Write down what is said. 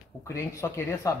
O cliente só querer saber.